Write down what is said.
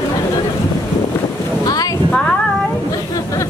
Hi. Hi.